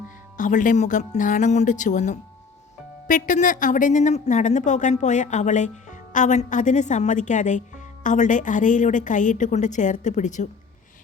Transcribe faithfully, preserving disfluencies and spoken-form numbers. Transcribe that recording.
അവളുടെ മുഖം നാണം കൊണ്ട് ചുവന്നു. പെട്ടെന്ന് അവിടെ നിന്നും നടന്നു പോകാൻ പോയ അവളെ അവൻ അതിന് സമ്മതിക്കാതെ അവളുടെ അരയിലൂടെ കൈയിട്ടുകൊണ്ട് ചേർത്ത് പിടിച്ചു.